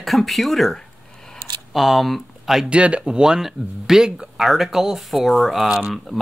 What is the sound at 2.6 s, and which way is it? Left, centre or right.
Speech, right.